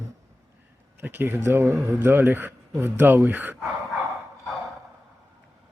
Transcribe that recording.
Таких вдалих.